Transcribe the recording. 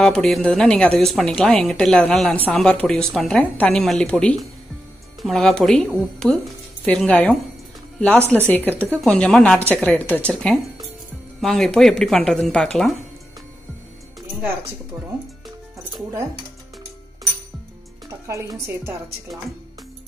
பொடி இருந்ததுன்னா நீங்கள் அதை யூஸ் பண்ணிக்கலாம். எங்கிட்ட இல்லை, அதனால் நான் சாம்பார் பொடி யூஸ் பண்ணுறேன். தனி மல்லி பொடி, மிளகா பொடி, உப்பு, பெருங்காயம். லாஸ்ட்டில் சேர்க்கறதுக்கு கொஞ்சமாக நாட்டு சர்க்கரை எடுத்து வச்சுருக்கேன். வாங்க இப்போ எப்படி பண்ணுறதுன்னு பார்க்கலாம். தேங்காய் அரைச்சிக்க போகிறோம். அது கூட தக்காளியும் சேர்த்து அரைச்சிக்கலாம்.